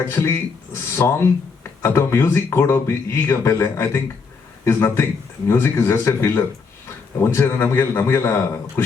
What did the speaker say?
Actually song ಅಥವಾ music ಕೊಡೋ ಈಗ ಬೆಲೆ, I think, is nothing. Music is just a filler. ಮುಂಚೆ ನಮಗೆಲ್ಲ ಖುಷಿ.